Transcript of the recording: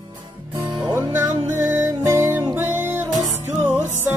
Onamni men biroz ko'rsam.